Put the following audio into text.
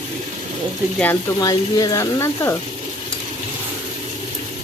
একটু জ্যান্ত মাছ দিয়ে রান্না তো।